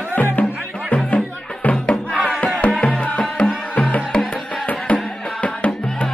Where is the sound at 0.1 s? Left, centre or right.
Left.